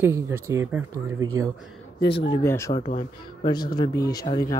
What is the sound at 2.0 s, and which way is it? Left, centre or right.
Speech, left.